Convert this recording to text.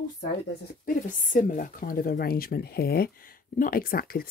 Also, there's a bit of a similar kind of arrangement here. Not exactly the